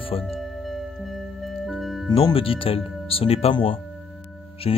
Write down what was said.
Non, me dit-elle, ce n'est pas moi. Je n'ai